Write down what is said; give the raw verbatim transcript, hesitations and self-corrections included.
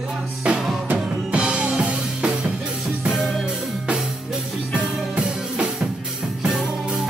I saw her love, and she said, and she said,